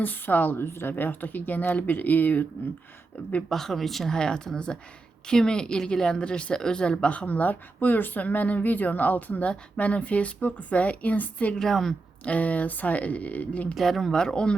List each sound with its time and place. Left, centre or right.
0.0 s a woman's voice: left
3.5 s speech: centre; by 11.5 s left
11.5 s speech: centre
12.2 s speech: left
13.7 s speech: centre